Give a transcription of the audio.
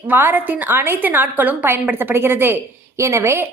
வாரத்தின் அனைத்து நாட்களும் பயன்படுத்தப்படுகிறது. எனவே